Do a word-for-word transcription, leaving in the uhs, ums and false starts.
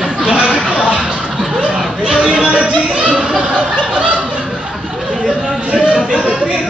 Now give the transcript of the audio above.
Bago to ah. So imagine. Bakit meron?